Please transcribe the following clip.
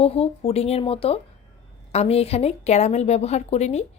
বহু পুডিংয়ের মতো আমি এখানে ক্যারামেল ব্যবহার করিনি।